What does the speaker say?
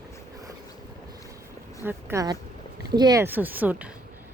อากาศแย่สุดๆ